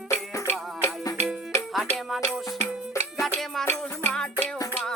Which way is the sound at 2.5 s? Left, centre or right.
Left.